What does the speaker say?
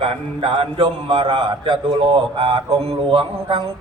กันดารยมราชจตุโลกอาจองค์หลวงทั้ง